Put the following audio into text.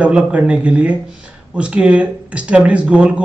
Develop करने के लिए उसके एस्टेब्लिश गोल को।